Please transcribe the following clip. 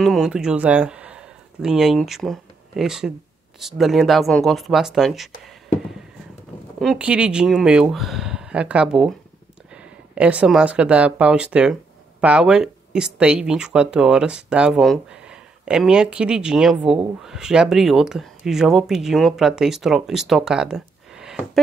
Muito de usar linha íntima. Esse da linha da Avon gosto bastante. Um queridinho meu acabou. Essa máscara da Power Stay 24 horas da Avon. É minha queridinha, já abri outra. Já vou pedir uma pra ter estocada.